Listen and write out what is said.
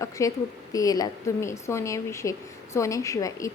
अक्षय तृतीयेला तुम्ही सोन्याशिवाय.